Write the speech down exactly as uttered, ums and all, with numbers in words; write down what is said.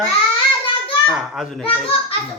हा, अजून एक एक.